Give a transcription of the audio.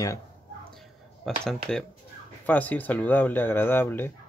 Bastante fácil, saludable, agradable.